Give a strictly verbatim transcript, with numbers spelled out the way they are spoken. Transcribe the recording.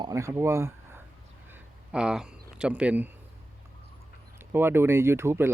นะครับ เพราะว่า อ่าจำเป็น เพราะว่าดูใน YouTube.